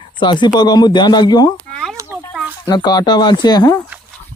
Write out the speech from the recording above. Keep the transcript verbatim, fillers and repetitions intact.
સાક્ષી, પગ અમુક ધ્યાન રાખજો હો. સારું પપ્પા. ને કાંટા વાગશે, હા.